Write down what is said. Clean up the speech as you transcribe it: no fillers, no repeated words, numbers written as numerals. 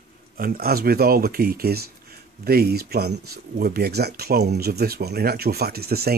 And as with all the keikis, these plants will be exact clones of this one. In actual fact, it's the same